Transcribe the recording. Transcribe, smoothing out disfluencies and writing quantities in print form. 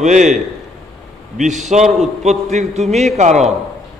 বিশ্বৰ উৎপত্তিৰ তুমি কাৰণ।